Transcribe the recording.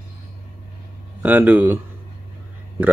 Aduh.